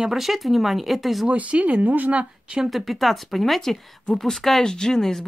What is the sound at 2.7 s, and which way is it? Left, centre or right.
Speech, centre.